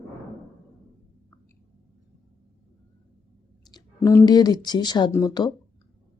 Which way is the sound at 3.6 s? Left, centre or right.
Centre.